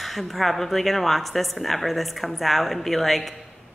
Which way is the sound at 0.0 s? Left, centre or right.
Centre.